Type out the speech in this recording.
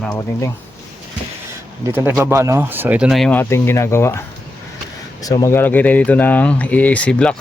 Mga kabutingting. Dito na tayo baba, no? So ito na yung ating ginagawa. So maglalagay tayo dito ng EAC block.